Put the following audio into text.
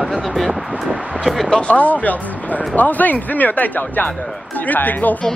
在这边就可以倒数10秒自拍。哦，所以你是没有带脚架的，因为顶楼风。